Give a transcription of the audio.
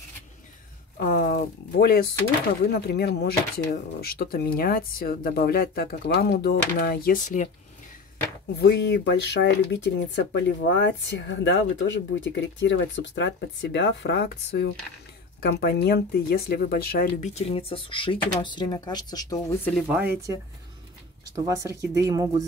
Более сухо вы, например, можете что-то менять, добавлять так, как вам удобно. Если вы большая любительница поливать, да, вы тоже будете корректировать субстрат под себя, фракцию, компоненты. Если вы большая любительница сушить, и вам все время кажется, что вы заливаете, что у вас орхидеи могут